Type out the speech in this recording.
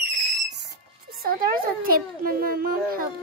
So there was a tip my mom helped.